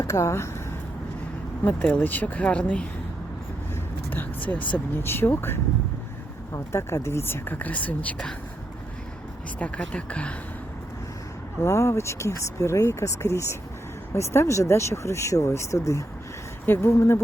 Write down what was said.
Така метеличок гарний. Так, це особнячок. А от така, дивіться, яка красунечка. Ось така. Лавочки, спірейка скрізь. Ось там вже дача Хрущова, ось туди. Якби в мене